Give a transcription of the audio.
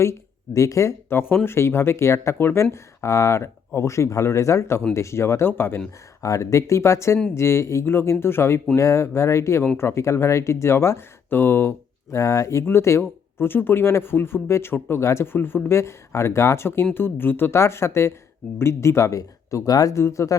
দেখে তখন সেইভাবে কেয়ারটা করবেন, আর অবশ্যই ভালো রেজাল্ট তখন দেশি জবাতেও পাবেন। আর দেখতেই পাচ্ছেন যে এইগুলো কিন্তু সবই পুনে ভ্যারাইটি এবং ট্রপিক্যাল ভ্যারাইটির জবা। তো এগুলোতেও প্রচুর পরিমাণে ফুল ফুটবে, ছোট্ট গাছে ফুল ফুটবে, আর গাছও কিন্তু দ্রুততার সাথে বৃদ্ধি পাবে। তো গাছ দ্রুততার